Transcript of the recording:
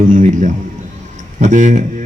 ഒന്നുമില്ല. അത്.